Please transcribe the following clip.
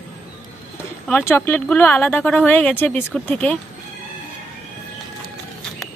আমার চকলেটগুলো আলাদা করা হয়ে গেছে বিস্কুট থেকে।